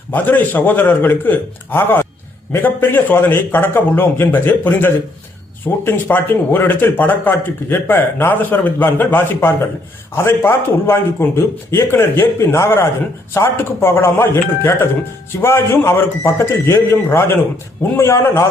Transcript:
மதுரை சகோதரர்களுக்கு ஆகா மிகப்பெரிய சோதனையை கடக்க உள்ளோம் என்பதே புரிந்தது. ஷூட்டிங் ஸ்பாட்டின் ஓரிடத்தில் படக்காட்சிக்கு ஏற்ப நாதஸ்வர வித்வான்கள் வாசிப்பார்கள். அதை பார்த்து உள்வாங்கிக் கொண்டு இயக்குனர் AP Nagarajan சாட்டுக்கு போகலாமா என்று கேட்டதும் சிவாஜியும் அவருக்கு பக்கத்தில் AVM ராஜனும் உண்மையான